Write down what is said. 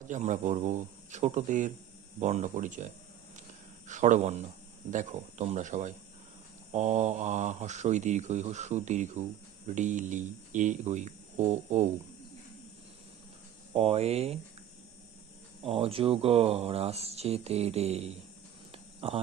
আজ আমরা পড়ব ছোটদের বর্ণ পরিচয়। স্বরবর্ণ দেখো তোমরা সবাই। অ আ হস্যই দীর্ঘই হস্য দীর্ঘ রি লি এ ঐ ও ঔ। অয়ে অজগর আসছে তেরে।